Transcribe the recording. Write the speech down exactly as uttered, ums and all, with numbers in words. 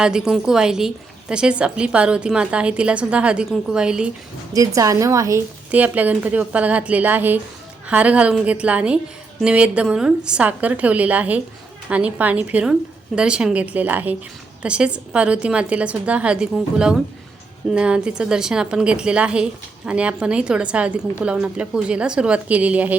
हळदी कुंकू वाहिली. तसेच आपली पार्वती माता आहे, तिलासुद्धा हळदी कुंकू वाहिली. जे जाणव आहे ते आपल्या गणपती बाप्पाला घातलेलं आहे. हार घालून घेतला आणि नैवेद्य म्हणून साखर ठेवलेला आहे आणि पाणी फिरून दर्शन घेतलेलं आहे. तसेच पार्वती मातेलासुद्धा हळदी कुंकू लावून तिचं दर्शन आपण घेतलेलं आहे आणि आपणही थोडंसं हळदी कुंकू लावून आपल्या पूजेला सुरुवात केलेली आहे.